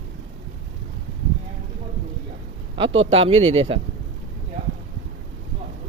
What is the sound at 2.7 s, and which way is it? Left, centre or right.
A man's voice, right.